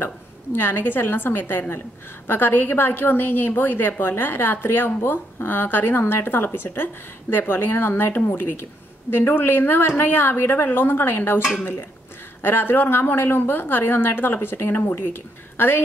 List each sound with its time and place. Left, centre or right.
0.0 s a woman's voice: left
8.1 s a woman's voice: left